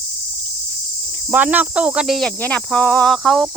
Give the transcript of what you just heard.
บอนนอกตู้ก็ดีอย่างเงี้ยนะพอเขา